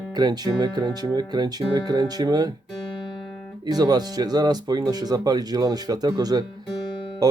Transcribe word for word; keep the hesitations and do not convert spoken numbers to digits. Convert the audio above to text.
Kręcimy, kręcimy, kręcimy, kręcimy. I zobaczcie, zaraz powinno się zapalić zielone światełko, że.